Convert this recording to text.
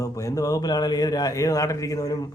വകുപ്പ്, എന്ത് വകുപ്പിലാണെങ്കിലും ഏത് നാട്ടിലിരിക്കുന്നവനും.